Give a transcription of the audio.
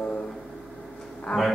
A.